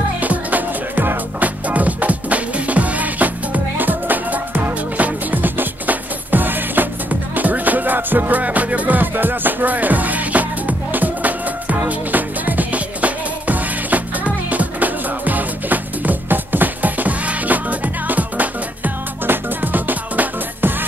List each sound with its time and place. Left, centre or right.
0.2 s music: right
19.2 s music: right